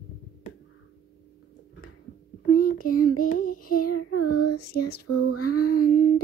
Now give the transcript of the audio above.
We can be heroes just for one.